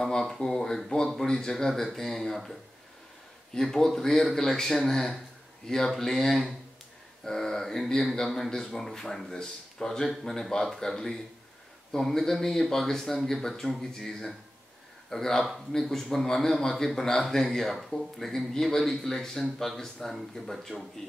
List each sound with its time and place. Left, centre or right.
0.2 s speech: centre
3.5 s speech: centre